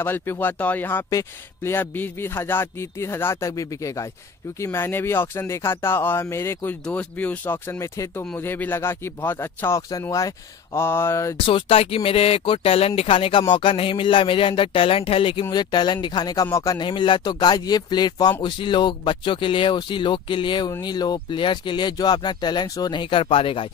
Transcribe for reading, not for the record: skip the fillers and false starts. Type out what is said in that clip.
Level पे हुआ था और यहाँ पे प्लेयर 20-20 हज़ार, 30-30 हज़ार तक भी बिके गाइस, क्योंकि मैंने भी ऑक्शन देखा था और मेरे कुछ दोस्त भी उस ऑक्शन में थे, तो मुझे भी लगा कि बहुत अच्छा ऑक्शन हुआ है। और सोचता है कि मेरे को टैलेंट दिखाने का मौका नहीं मिल रहा है, मेरे अंदर टैलेंट है लेकिन मुझे टैलेंट दिखाने का मौका नहीं मिल रहा है। तो गाइस ये प्लेटफॉर्म उसी लोग बच्चों के लिए, उसी लोग के लिए, उन्हीं लोग प्लेयर्स के लिए जो अपना टैलेंट शो नहीं कर पा रहे गाइस।